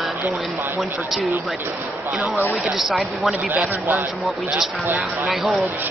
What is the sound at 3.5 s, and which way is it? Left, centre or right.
Speech, right.